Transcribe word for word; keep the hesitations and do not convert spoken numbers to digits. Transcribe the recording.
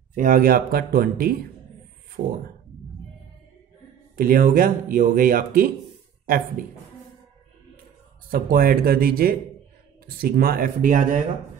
फिर आ गया आपका twenty four. Clear हो गया, ये हो गई आपकी एफ डी। सबको ऐड कर दीजिए तो sigma F D आ जाएगा।